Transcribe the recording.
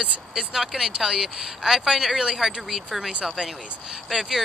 It's not going to tell you. I find it really hard to read for myself anyways. But if you're